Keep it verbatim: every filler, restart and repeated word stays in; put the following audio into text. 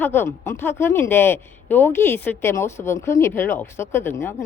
은파금, 은파금인데 여기 있을 때 모습은 금이 별로 없었거든요.